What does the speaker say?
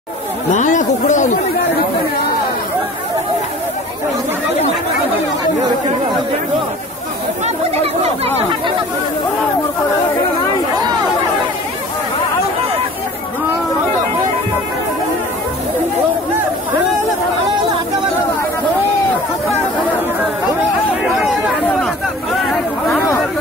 ନାଇଁ, କୁକୁଡ଼ା।